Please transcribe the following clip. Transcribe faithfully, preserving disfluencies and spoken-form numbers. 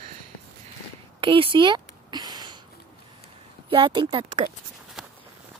Can you see it? Yeah, I think that's good.